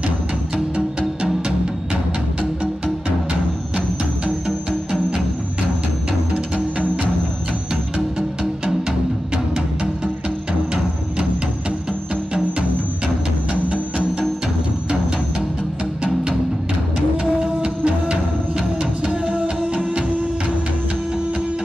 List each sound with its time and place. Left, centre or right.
13.5 s music: right
17.2 s music: right